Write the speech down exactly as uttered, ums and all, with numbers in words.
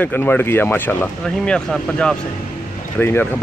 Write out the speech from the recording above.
Convert किया माशाल्लाह। रहीम यार खान, पंजाब से। रहीम यार खान।